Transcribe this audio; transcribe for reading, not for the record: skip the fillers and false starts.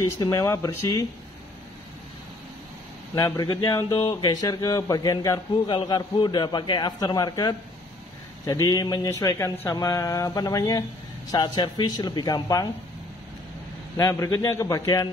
Istimewa bersih. Nah, berikutnya untuk geser ke bagian karbu. Kalau karbu udah pakai aftermarket, jadi menyesuaikan sama apa namanya saat servis lebih gampang. Nah, berikutnya ke bagian